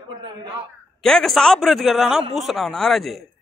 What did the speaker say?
கேக்க சாப்பிட்றதுக்கு பூசுறான் நாகராஜ்.